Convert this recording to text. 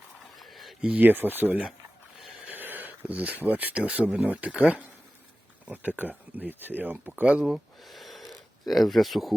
Є фасоля. Бачите, особливо така. Отака, дивіться, я вам показував. Це вже суху.